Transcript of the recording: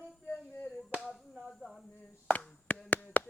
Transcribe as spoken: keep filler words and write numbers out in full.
প্রেমের ভাবনা জানে সেই প্রেমেতে।